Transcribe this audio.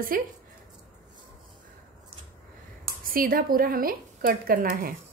से सीधा पूरा हमें कट करना है।